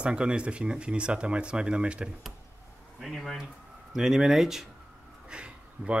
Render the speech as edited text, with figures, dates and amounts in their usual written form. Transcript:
Asta încă nu este finisată, mai trebuie să mai vină meșterii. Nu e nimeni. Nu e nimeni aici? Vai.